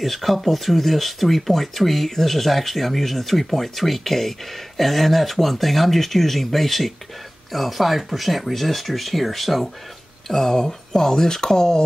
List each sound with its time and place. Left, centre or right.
0.0 s speech: centre
10.2 s speech: centre